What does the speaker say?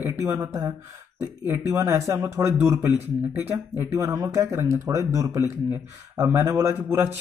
81 होता है। तो 81 ऐसे हम लोग थोड़े दूर पे लिखेंगे, ठीक है। 81 हम लोग क्या करेंगे, थोड़े दूर पे लिखेंगे। अब मैंने बोला कि पूरा।